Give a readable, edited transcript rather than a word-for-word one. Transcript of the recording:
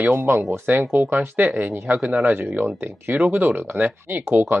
4万5000円交換して、274.96ドルがね、に交換。